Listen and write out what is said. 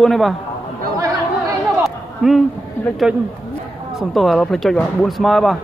4នេះបាទ ហឹមភ្លេចចុចសុំទោសឥឡូវភ្លេចចុចបាទ4ស្មើបាទ។